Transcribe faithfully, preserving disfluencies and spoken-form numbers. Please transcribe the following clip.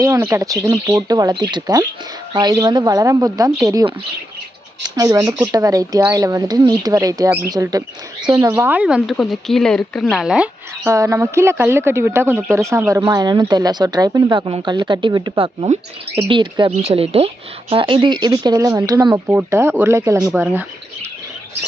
ஒன்று கிடச்சிதுன்னு போட்டு வளர்த்திட்ருக்கேன். இது வந்து வளரும்போது தான் தெரியும் இது வந்து குட்டை வெரைட்டியா இல்லை வந்துட்டு நீட்டு வெரைட்டியா அப்படின்னு சொல்லிட்டு. ஸோ இந்த வால் வந்துட்டு கொஞ்சம் கீழே இருக்கிறனால நம்ம கீழே கல் கட்டி விட்டால் கொஞ்சம் பெருசாக வருமா என்னென்னு தெரியல. ஸோ ட்ரை பண்ணி பார்க்கணும், கல் கட்டி விட்டு பார்க்கணும் எப்படி இருக்குது அப்படின்னு சொல்லிட்டு. இது இதுக்கிடையில் வந்துட்டு நம்ம போட்ட உருளைக்கிழங்கு பாருங்கள்.